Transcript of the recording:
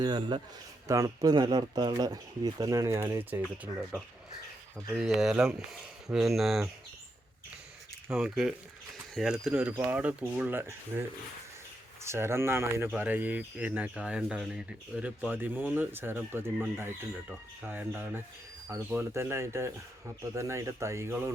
നല്ല തണുപ്പ് നിലനിർത്താനുള്ള രീതിയിൽ തന്നെയാണ് ഞാൻ ചെയ്തിട്ടുള്ളത് കേട്ടോ. അപ്പോൾ ഈ ഏലം പിന്നെ നമുക്ക് ഏലത്തിന് ഒരുപാട് പൂവുള്ള ഇത് ശരം എന്നാണ് അതിന് പറയുക. ഈ പിന്നെ കായ ഉണ്ടാകണേന് ഒരു 13 ശരം പതിമ ഉണ്ടായിട്ടുണ്ട് കേട്ടോ കായ ഉണ്ടാകണേ. അതുപോലെ തന്നെ അതിന്റെ അപ്പം തന്നെ അതിന്റെ തൈകളും.